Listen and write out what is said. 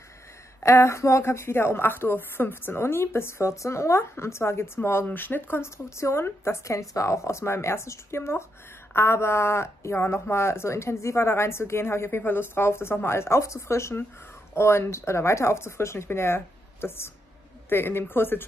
Morgen habe ich wieder um 8:15 Uhr Uni bis 14 Uhr. Und zwar geht's morgen Schnittkonstruktion. Das kenne ich zwar auch aus meinem ersten Studium noch, aber ja, nochmal so intensiver da reinzugehen, habe ich auf jeden Fall Lust drauf, das nochmal alles aufzufrischen und oder weiter aufzufrischen. Ich bin ja in dem Kurs jetzt